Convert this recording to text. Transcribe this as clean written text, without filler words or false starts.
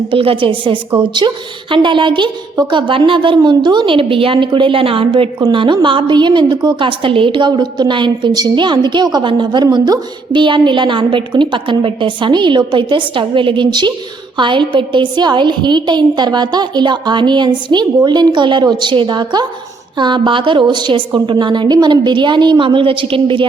సింపుల్గా చేసేసుకోవచ్చు. అండ్ అలాగే ఒక 1 అవర్ ముందు నేను బియ్యాన్ని కూడా ఇలా నానబెట్టుకున్నాను. మా బియ్యం ఎందుకు కాస్త లేట్గా ఉడుకుతున్నాయి అనిపించింది, అందుకే ఒక 1 అవర్ ముందు బియ్యాన్ని ఇలా నానబెట్టుకుని పక్కన పెట్టేశాను. ఈ లోపు అయితే స్టవ్ వెలిగించి ఆయిల్ పెట్టేసి, ఆయిల్ హీట్ అయిన తర్వాత ఇలా ఆనియన్స్ని గోల్డెన్ కలర్ వచ్చేదాకా బాగా రోస్ట్ చేసుకుంటున్నానండి. మనం బిర్యానీ మామూలుగా చికెన్ బిర్యానీ.